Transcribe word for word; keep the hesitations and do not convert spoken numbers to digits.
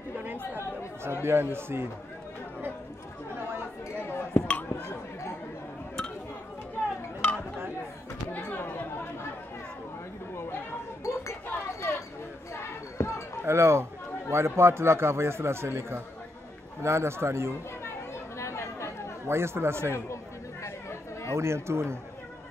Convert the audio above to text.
So behind the scene. Hello. Why the party lock off you still a sell liquor? I don't understand you. Why you still a sell? I only name Tony.